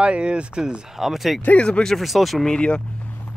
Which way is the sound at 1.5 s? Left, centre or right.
Left.